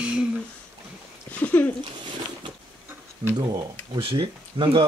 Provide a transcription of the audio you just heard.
どう？美味しい？なんか。